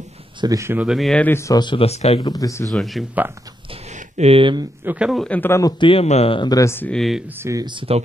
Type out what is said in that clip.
Celestino Daniele, sócio da Sky Group Decisões de Impacto. Eu quero entrar no tema, André, se está